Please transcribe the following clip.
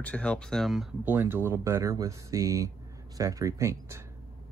To help them blend a little better with the factory paint.